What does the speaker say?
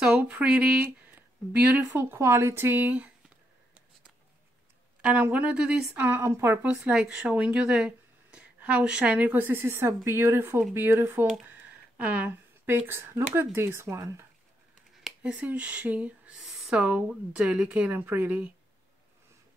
So pretty, beautiful quality. And I'm gonna do this on purpose, like showing you the how shiny, because this is a beautiful, beautiful pics. Look at this one. Isn't she so delicate and pretty?